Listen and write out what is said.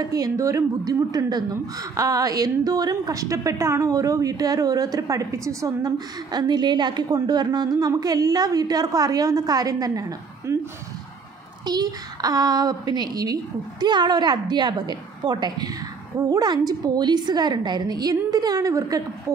എന്തോരം ബുദ്ധിമുട്ടുണ്ടെന്നും എന്തോരം കഷ്ടപ്പെട്ടാണ് ഓരോ വീട്ടുകാരും ഓരോരുത്തർ പഠിപ്പിച്ച് സ്വന്തം നിലയിലാക്കി കൊണ്ടുവരണമെന്നും നമുക്ക് എല്ലാ വീട്ടുകാർക്കും അറിയാവുന്ന കാര്യം തന്നെയാണ്. ഈ പിന്നെ ഈ കുത്തിയ ആളൊരു അധ്യാപകൻ പോട്ടെ, കൂടെ 5 പോലീസുകാരുണ്ടായിരുന്നു. എന്തിനാണ് ഇവർക്കൊക്കെ?